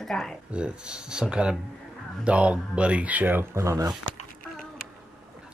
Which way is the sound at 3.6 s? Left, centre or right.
Right.